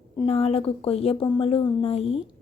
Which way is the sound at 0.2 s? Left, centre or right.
Left.